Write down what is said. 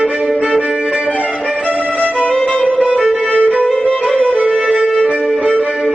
(no speech)